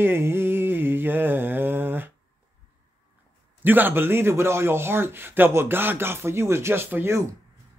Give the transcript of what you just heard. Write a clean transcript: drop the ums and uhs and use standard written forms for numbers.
Yeah. You got to believe it with all your heart that what God got for you is just for you.